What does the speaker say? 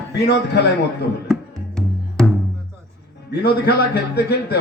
বিনোদ খেলায় মত্ত হলেন। বিনোদ খেলা খেলতে খেলতে।